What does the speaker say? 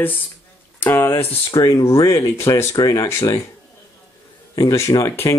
There's the screen, really clear screen actually. English United Kingdom.